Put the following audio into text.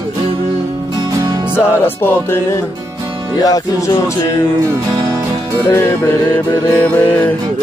Zaraz po tym, jak film rzucił. Ryby, ryby, ryby.